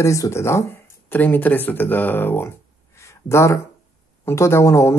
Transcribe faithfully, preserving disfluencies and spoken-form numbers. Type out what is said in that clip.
trei sute, da? trei mii trei sute de ohmi. Dar întotdeauna o mie.